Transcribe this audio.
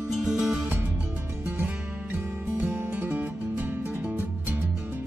(no speech)